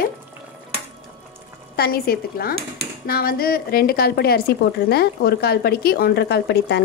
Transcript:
தண்ணி சேர்த்துக்கலாம். நான் வந்து 2 கால்படி அரிசி போட்டிருந்தேன். ஒரு கால் படிக்கு 1.5 கால் படி தண்ணி.